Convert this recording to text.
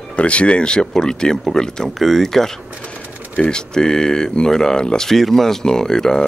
Presidencia por el tiempo que le tengo que dedicar. No eran las firmas, no era.